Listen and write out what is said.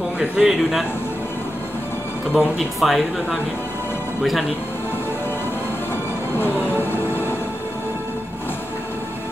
งเนี่ยเท่ดูนะ กระบองติดไฟด้วยภาคนี้ เวอร์ชันนี้